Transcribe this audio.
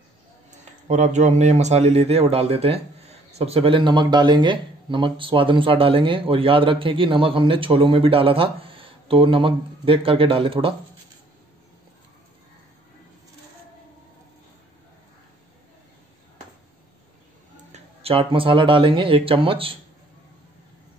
और अब जो हमने ये मसाले लिए थे वो डाल देते हैं। सबसे पहले नमक डालेंगे, नमक स्वाद अनुसार डालेंगे। और याद रखें कि नमक हमने छोलों में भी डाला था, तो नमक देख करके डालें थोड़ा। चाट मसाला डालेंगे 1 चम्मच।